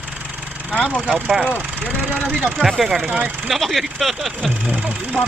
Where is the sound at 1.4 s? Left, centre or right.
Right.